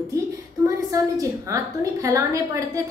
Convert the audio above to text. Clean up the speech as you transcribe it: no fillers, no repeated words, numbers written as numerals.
होती, तुम्हारे सामने जी हाथ तो नहीं फैलाने पड़ते।